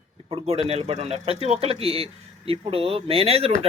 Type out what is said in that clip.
ఇప్పుడు కూడా నిలబడి ఉన్నారు. ప్రతి ఒక్కరికి ఇప్పుడు మేనేజర్ ఉంటాడు.